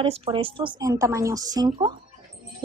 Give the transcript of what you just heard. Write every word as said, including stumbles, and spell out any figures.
Por estos en tamaño cinco.